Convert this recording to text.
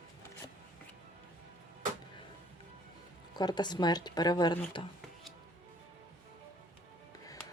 Карта смерть перевернута.